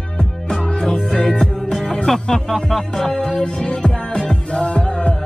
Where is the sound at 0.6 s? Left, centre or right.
Left.